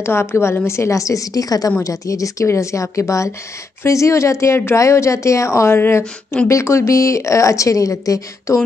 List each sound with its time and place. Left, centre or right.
0.0 s a woman's voice: left
1.8 s a woman's voice: left